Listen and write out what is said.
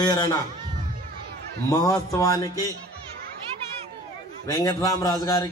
మహోత్సవానికి వెంకటరామరాజు గారికి.